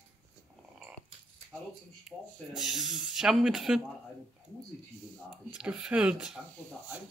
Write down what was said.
Hallo zum Sport, der Ich habe mit Es gefällt.